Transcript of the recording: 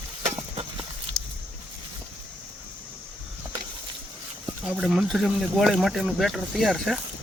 આપણે મંચુરિયનની ગોળી માટેનું બેટર તૈયાર છે.